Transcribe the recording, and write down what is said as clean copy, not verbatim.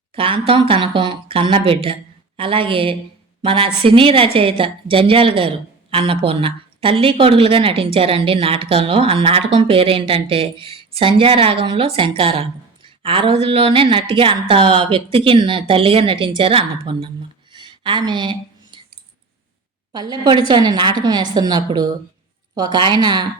కాంతం కనకం కన్నబిడ్డ. అలాగే మన సినీ రచయిత జంధ్యాల గారు అన్నపూర్ణ తల్లి కొడుకులుగా నటించారండి నాటకంలో. ఆ నాటకం పేరేంటంటే సంధ్యారాగంలో శంఖారావం. ఆ రోజుల్లోనే నటిగా అంత వ్యక్తికి తల్లిగా నటించారు అన్నపూర్ణమ్మ. ఆమె పల్లెపడుచు అనే నాటకం వేస్తున్నప్పుడు ఒక ఆయన.